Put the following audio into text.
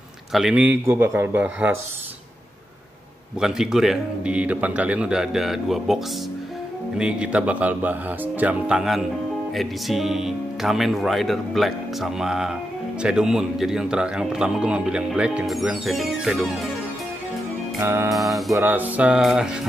Kali ini gue bakal bahas bukan figur ya, di depan kalian udah ada dua box. Ini kita bakal bahas jam tangan edisi Kamen Rider Black sama Shadow Moon. Jadi yang pertama gue ngambil yang Black, yang kedua yang Shadow Moon. Gue rasa